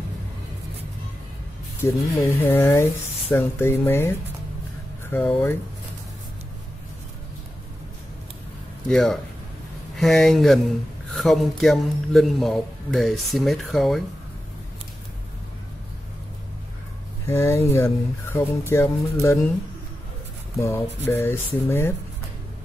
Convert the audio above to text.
92 cm khối. Rồi 2001 decimet khối. 2001 decimet.